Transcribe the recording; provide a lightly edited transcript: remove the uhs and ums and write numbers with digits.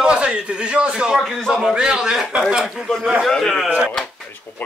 Ça y était déjà, ça. C'est toi qui les as montés. Merde. Allez, tu fous pas le Ah oui, d'accord, ouais. Allez, je comprends.